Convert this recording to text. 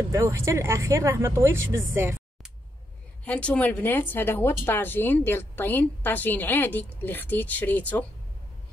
تبعوه حتى الأخير، راه ما طويلش بزاف. هانتوما البنات، هذا هو الطاجين ديال الطين، طاجين عادي اللي خديت شريته.